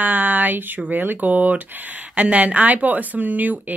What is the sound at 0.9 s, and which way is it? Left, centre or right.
Speech, right.